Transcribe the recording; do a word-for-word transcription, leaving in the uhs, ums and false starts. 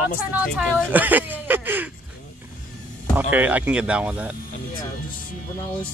I'll turn on Tyler the Creator. Okay, I can get down with that. Yeah, just, we're not listening.